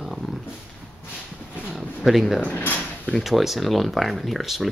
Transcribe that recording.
Putting toys in a little environment here. It's really